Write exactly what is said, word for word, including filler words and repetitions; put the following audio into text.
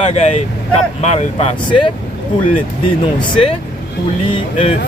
Bagay kap mal pase pou l denonse, pou li.